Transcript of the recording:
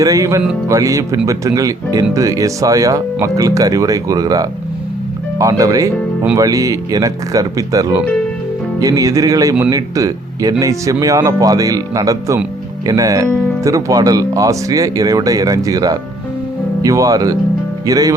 இறைவன் வழியை பின்பற்றுங்கள் என்று எசாயா மக்களுக்கு அறிவுரை கூறுகிறார். ஆண்டவரே, உம் வழியை எனக்கு கற்பித்தருளும், என் எதிரிகளை முன்னிட்டு என்னை செம்மையான பாதையில் நடத்தும் என திருப்பாடல் ஆசிரியர் இறைவிட இறைஞ்சுகிறார். இவ்வாறு இறைவன்